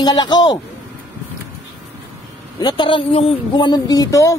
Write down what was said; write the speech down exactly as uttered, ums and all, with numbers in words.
Hingal ako. Nataran yung gumanon dito.